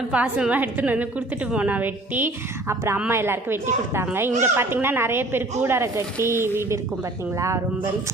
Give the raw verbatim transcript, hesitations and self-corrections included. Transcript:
பாசமாக எடுத்துகிட்டு வந்து கொடுத்துட்டு போனான் வெட்டி. அப்புறம் அம்மா எல்லாருக்கும் வெட்டி கொடுத்தாங்க. இங்கே பார்த்தீங்கன்னா நிறைய பேர் கூடாரம் கட்டி வீடு இருக்கும் பார்த்தீங்களா, ரொம்ப.